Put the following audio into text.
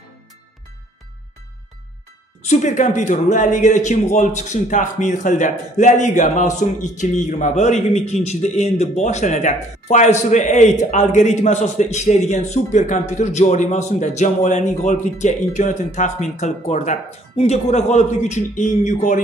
Superkompyuter La Ligada kim g'olib chiqishini taxmin qildi. La Liga mavsum 2021-22 yilda endi boshlanadi. 538 algoritmi asosida ishlaydigan superkompyuter joriy mavsumda jamoalarning g'oliblikka imkoniyatini taxmin qilib ko'rdi. Unga ko'ra, g'oliblik uchun eng yuqori.